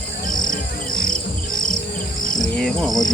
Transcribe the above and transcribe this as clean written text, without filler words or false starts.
એ હું બધું.